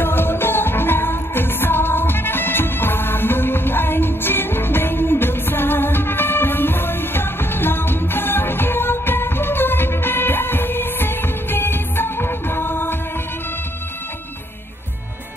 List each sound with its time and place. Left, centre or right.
0.0 s music: left